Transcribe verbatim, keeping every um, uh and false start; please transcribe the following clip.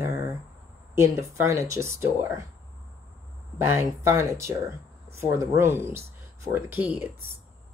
In the furniture store, buying furniture for the rooms for the kids.